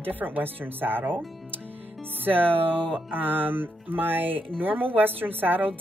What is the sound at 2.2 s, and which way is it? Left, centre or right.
Speech, right.